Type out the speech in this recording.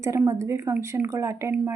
ಈ ಥರ ಮದುವೆ ಫಂಕ್ಷನ್ಗಳು ಅಟೆಂಡ್.